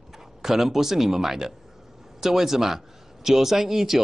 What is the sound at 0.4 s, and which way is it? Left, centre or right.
A man's voice, centre.